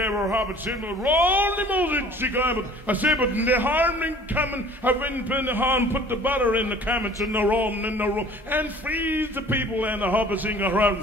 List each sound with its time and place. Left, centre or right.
1.0 s a man's voice: right